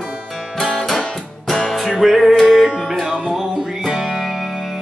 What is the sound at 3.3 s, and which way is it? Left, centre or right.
Music, centre.